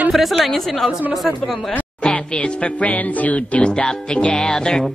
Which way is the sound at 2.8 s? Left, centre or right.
Left.